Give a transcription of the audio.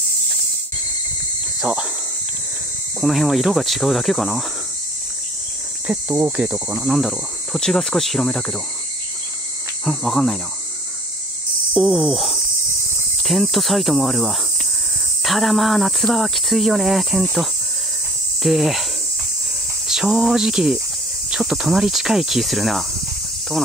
さあ、この辺は色が違うだけかな。ペット OK とかかな。なんだろう。土地が少し広めだけど。うん、わかんないな。おお、テントサイトもあるわ。ただまあ夏場はきついよね、テント。で、正直、ちょっと隣近い気するな。どう